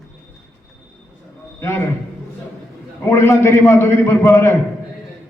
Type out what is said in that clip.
யாரு உங்களுக்கெல்லாம் தெரியுமா தொகுதி பொறுப்பாளர்?